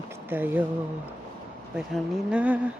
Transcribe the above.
Tayo. ไปทางนี้นะ